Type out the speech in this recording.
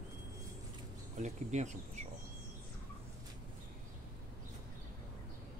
Olha que bênção, pessoal.